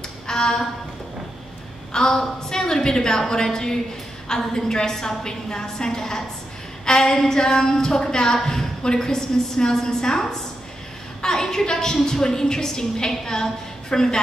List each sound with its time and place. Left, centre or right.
0.3 s speech: left
1.9 s a woman's voice: left